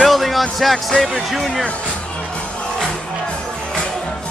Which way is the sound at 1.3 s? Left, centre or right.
Centre.